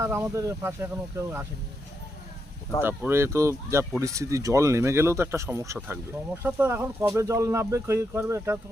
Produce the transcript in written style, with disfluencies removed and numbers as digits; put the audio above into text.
আর আমাদের পাশে এখনো কেউ আসেনি। তারপরে তো যা পরিস্থিতি, জল নেমে গেলেও তো একটা সমস্যা থাকবে। সমস্যা তো এখন কবে জল নামবে, কি করবে, এটা তো।